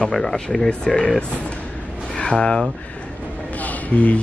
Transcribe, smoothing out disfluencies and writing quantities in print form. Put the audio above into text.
Oh my gosh, are you guys serious? How cute.